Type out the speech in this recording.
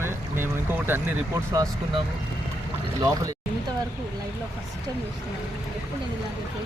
మేము ఇంకొకటి అన్ని రిపోర్ట్స్ రాసుకున్నాము లోపల. ఇంతవరకు లైవ్లో ఫస్ట్ టైం చూస్తున్నాను. ఎప్పుడు నేను ఇలాంటి.